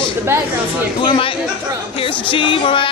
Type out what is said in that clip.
The background. Here's G. Where my